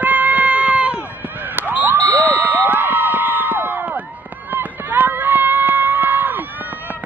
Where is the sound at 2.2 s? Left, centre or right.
Right.